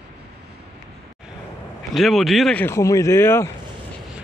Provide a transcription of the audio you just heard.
Devo dire che come idea.